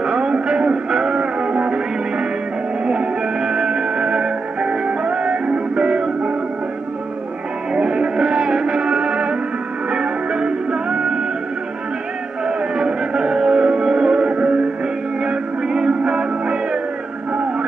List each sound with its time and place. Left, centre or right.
0.0 s music: right
7.7 s music: right
12.4 s music: right